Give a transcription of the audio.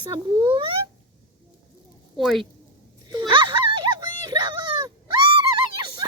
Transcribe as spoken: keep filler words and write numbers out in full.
Забула? Ой. Ага, я виграла! А, вона.